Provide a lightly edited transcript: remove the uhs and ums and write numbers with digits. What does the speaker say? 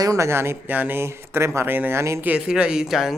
അതുകൊണ്ടാണ് ഞാൻ ഇത്രയും പറയുന്നത്. എനിക്ക് എസിയുടെ ഈ